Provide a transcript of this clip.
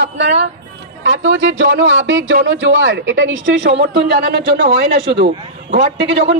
আপনারা এত যে জন আবেগ, জনজোয়ার, এটা নিশ্চয়ই সমর্থন জানানোর জন্য হয় না শুধু। ঘর থেকে যখন